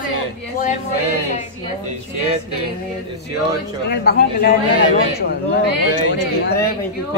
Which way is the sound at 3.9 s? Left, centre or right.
Left.